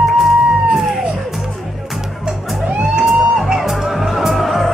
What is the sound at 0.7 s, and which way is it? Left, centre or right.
Music, centre.